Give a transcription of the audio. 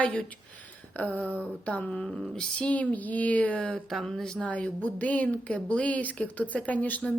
Там сім'ї, там, не знаю, будинки, близьких, то це, звісно,